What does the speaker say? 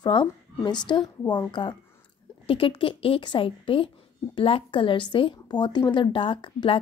From Mister Wonka. Ticket के एक side पे ब्लैक कलर से, बहुत ही मतलब डार्क ब्लैक।